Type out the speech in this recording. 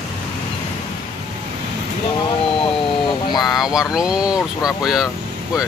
Oh, mawar lur Surabaya. Weh.